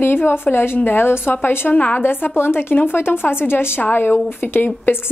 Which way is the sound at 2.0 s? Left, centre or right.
Left.